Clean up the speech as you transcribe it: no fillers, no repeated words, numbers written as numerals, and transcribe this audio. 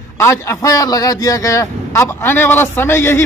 आज FIR लगा दिया गया। अब आने वाला समय यही।